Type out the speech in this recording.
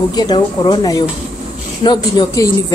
Ũngĩenda gũkorwo nayo no nginya ũkĩ.